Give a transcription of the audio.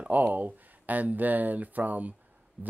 All, and then from